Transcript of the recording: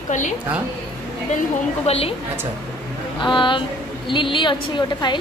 କଲି। ଦେନ୍ ହୋମ୍କୁ ଗଲି। ଲିଲି ଅଛି ଗୋଟେ ଫାଇଲ୍।